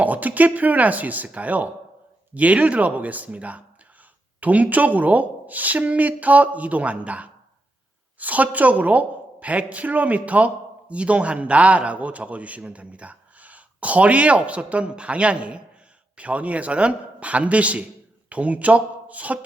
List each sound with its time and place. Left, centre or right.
0.0 s a woman's voice: right